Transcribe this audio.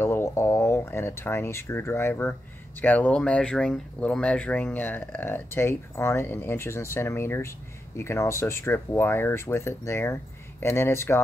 A little awl and a tiny screwdriver. It's got a little measuring tape on it in inches and centimeters. You can also strip wires with it there. And then it's got